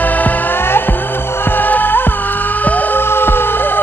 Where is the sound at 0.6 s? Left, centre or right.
Left.